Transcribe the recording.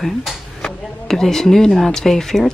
Ik heb deze nu in de maat 42.